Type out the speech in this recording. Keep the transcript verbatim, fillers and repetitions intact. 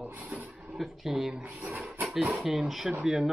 fifteen, eighteen should be enough.